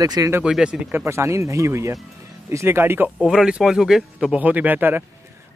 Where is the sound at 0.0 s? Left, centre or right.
Right.